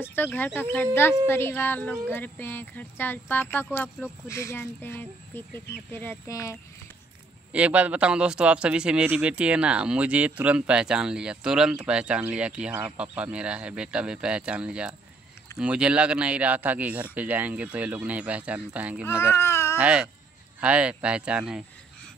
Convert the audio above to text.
दोस्तों घर का खर्च, 10 परिवार लोग घर पे हैं, खर्चा पापा को आप लोग खुद ही जानते हैं, पीते खाते रहते हैं। एक बात बताऊं दोस्तों आप सभी से, मेरी बेटी है ना, मुझे तुरंत पहचान लिया, तुरंत पहचान लिया कि हाँ पापा मेरा है, बेटा भी पहचान लिया। मुझे लग नहीं रहा था कि घर पे जाएंगे तो ये लोग नहीं पहचान पाएंगे, मगर है पहचान है।